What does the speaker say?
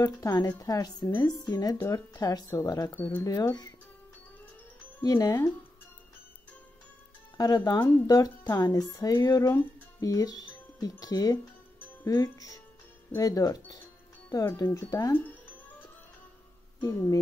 4 tane tersimiz yine 4 ters olarak örülüyor. Yine aradan 4 tane sayıyorum. 1, 2, 3 ve 4. Dördüncüden ilmeği.